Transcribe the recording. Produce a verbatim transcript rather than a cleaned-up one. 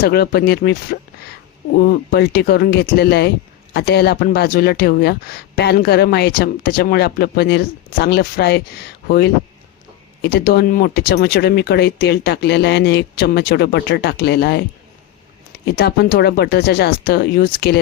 सगळं पनीर मी फ्र पलटी करून घेतलेलं आहे. आता याला आपण बाजूला ठेवूया. पॅन गरम आहे याच्या त्याच्यामुळे आपलं पनीर चांगलं फ्राय होईल. इथे दोन मोठे चमच एवढं मी कढईत तेल टाकलेलं आहे आणि एक चम्मच एवढं बटर टाकलेलं आहे. इथं आपण थोडं बटरचा जास्त यूज केलेला.